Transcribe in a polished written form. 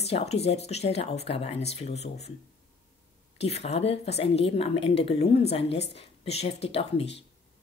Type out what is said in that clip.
Ja auch die selbstgestellte Aufgabe eines Philosophen. Die Frage, was ein Leben am Ende gelungen sein lässt, beschäftigt auch mich.